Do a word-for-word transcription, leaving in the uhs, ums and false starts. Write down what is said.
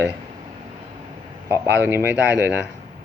เพาะปลาตรงนี้ไม่ได้เลยนะ